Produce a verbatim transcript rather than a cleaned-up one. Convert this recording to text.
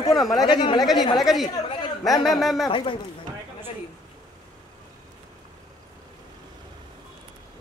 रुको ना Malaika ji, Malaika ji, Malaika ji, ma'am ma'am ma'am ma'am भाई भाई भाई।